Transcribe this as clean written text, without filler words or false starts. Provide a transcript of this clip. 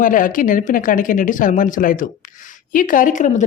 ಮಾಲೆ ಹಾಕಿ ನೆನಪಿನ ಕಾಣಿಕೆ ನೀಡಿ ಸನ್ಮಾನಿಸಲಾಯಿತು. ಈ ಕಾರ್ಯಕ್ರಮದಲ್ಲಿ.